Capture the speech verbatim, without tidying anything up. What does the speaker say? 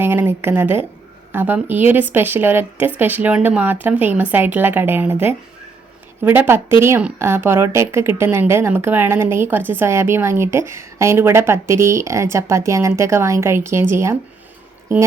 ഇങ്ങനെ നിൽക്കുന്നത്. അപ്പം ഈ ഒരു സ്പെഷ്യൽ, ഒരൊറ്റ സ്പെഷ്യൽ കൊണ്ട് മാത്രം ഫേമസ് ആയിട്ടുള്ള കടയാണിത്. ഇവിടെ പത്തിരിയും പൊറോട്ടയൊക്കെ കിട്ടുന്നുണ്ട്. നമുക്ക് വേണമെന്നുണ്ടെങ്കിൽ കുറച്ച് സോയാബീൻ വാങ്ങിയിട്ട് അതിന്റെ കൂടെ പത്തിരി, ചപ്പാത്തി അങ്ങനത്തെയൊക്കെ വാങ്ങി കഴിക്കുകയും ചെയ്യാം. ഇങ്ങനെ.